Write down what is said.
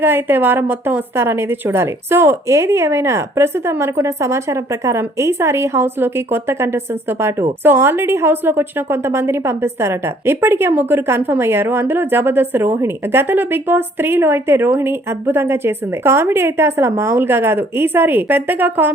అయితే వారం మొత్తం వస్తారనేది చూడాలి. సో ఏది ఏమైనా ప్రస్తుతం మనకున్న సమాచారం ప్రకారం ఈసారి హౌస్ లోకి కొత్త కంటెస్టెంట్స్ తో పాటు so already house లోకి వచ్చిన కొంతమందిని పంపిస్తారట. ఇప్పటికే ముగ్గురు కన్ఫర్మ్ అయ్యారు. అందులో జబర్దస్త్ రోహిణి. గతంలో బిగ్ బాస్ 3లో అయితే రోహిణి అద్భుతంగా చేసింది. కామెడీ అయితే అసలు మామూలుగా కాదు. ఈసారి పెద్దగా